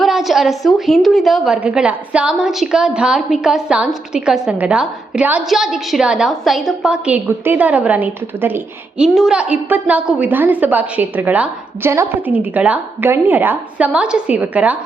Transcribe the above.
ದೇವರಾಜ ಅರಸು ಹಿಂದುಳಿದ ವರ್ಗಗಳ ಸಾಮಾಜಿಕ, ಧಾರ್ಮಿಕ, ಸಾಂಸ್ಕೃತಿಕ ಸಂಘದ ರಾಜ್ಯಾಧ್ಯಕ್ಷರಾದ ಸೈದಪ್ಪ ಕೆ ಗುತ್ತೇದಾರ್ ಅವರ ನೇತೃತ್ವದಲ್ಲಿ 224 ವಿಧಾನಸಭಾ ಕ್ಷೇತ್ರಗಳ ಜನಪ್ರತಿನಿಧಿಗಳ, ಗಣ್ಯರ, ಸಮಾಜ ಸೇವಕರ,